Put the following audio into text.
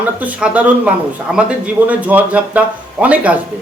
আমরা তো সাধারণ মানুষ, আমাদের জীবনে ঝড় ঝাপটা অনেক আসবে।